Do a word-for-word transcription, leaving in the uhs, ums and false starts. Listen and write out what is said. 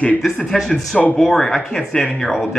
This detention's so boring. I can't stand in here all day.